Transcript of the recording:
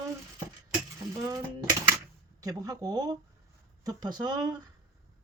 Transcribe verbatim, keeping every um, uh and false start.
한번 개봉하고 덮어서.